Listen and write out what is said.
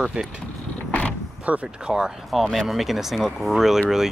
Perfect, perfect car. Oh man, we're making this thing look really, really